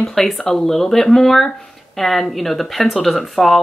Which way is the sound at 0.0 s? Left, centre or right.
Centre.